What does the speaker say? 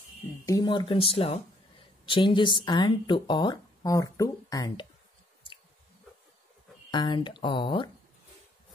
De Morgan's law changes AND to OR, OR to AND, AND OR.